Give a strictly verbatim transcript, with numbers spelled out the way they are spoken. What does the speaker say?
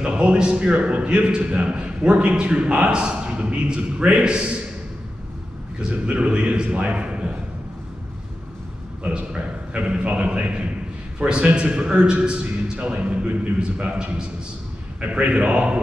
The Holy Spirit will give to them, working through us, through the means of grace, because it literally is life or death. Let us pray. Heavenly Father, thank you for a sense of urgency in telling the good news about Jesus. I pray that all who